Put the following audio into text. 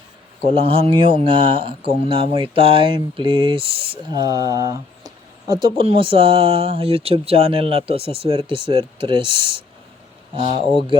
Ko lang hangyo nga kung namoy time, please adto pud mo sa YouTube channel nato sa Swerte Swertres. Og.